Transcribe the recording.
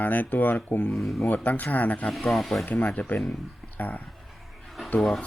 ในตัวกลุ่มหมวดตั้งค่านะครับ ก็เปิดขึ้นมาจะเป็น ตัว